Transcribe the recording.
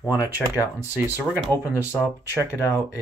want to check out and see. So we're going to open this up, check it out.